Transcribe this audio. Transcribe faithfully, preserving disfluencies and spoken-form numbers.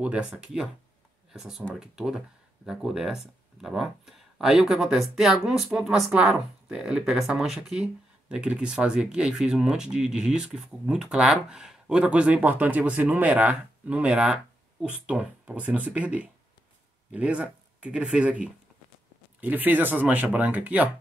Dessa aqui, ó. Essa sombra aqui toda, da cor dessa, tá bom? Aí o que acontece? Tem alguns pontos mais claros. Ele pega essa mancha aqui, né, que ele quis fazer aqui, aí fez um monte de, de risco e ficou muito claro. Outra coisa importante é você numerar, numerar os tons, para você não se perder. Beleza? O que que ele fez aqui? Ele fez essas manchas brancas aqui, ó.